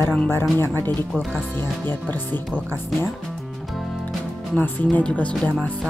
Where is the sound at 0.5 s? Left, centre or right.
Left.